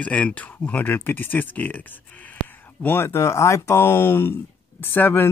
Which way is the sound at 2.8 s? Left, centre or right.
Left.